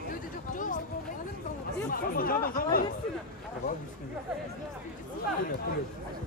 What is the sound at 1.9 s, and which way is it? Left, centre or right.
Speech, left.